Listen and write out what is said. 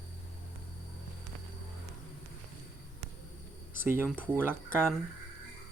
สีชมพูละกัน